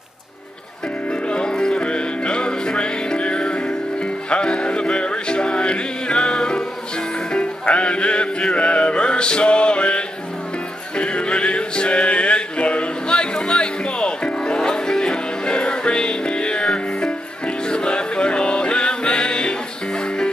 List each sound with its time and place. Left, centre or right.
1.2 s music: left